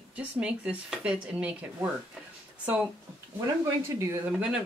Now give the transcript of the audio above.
Just make this fit and make it work. So what I'm going to do is I'm going to